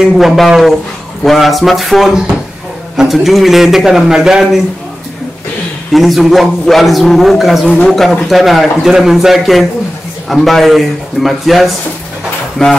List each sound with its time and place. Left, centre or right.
0.0 s a man's voice: centre
5.9 s a man's voice: centre
12.6 s speech: centre